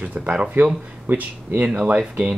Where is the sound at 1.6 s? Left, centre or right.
Right.